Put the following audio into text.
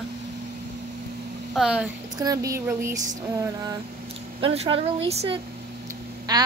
It's gonna be released on, gonna try to release it.